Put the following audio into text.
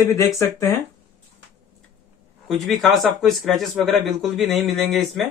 भी देख सकते हैं, कुछ भी खास आपको स्क्रैचेस वगैरह बिल्कुल भी नहीं मिलेंगे इसमें।